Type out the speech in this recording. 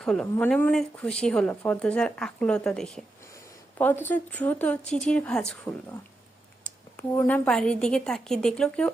হলো। মনে মনে খুশি হলো পদ্মজার আকুলতা দেখে। পদ্মজা দ্রুত চিঠির ভাঁজ খুলল। পূর্ণা বাড়ির দিকে তাকিয়ে দেখলো কেউ।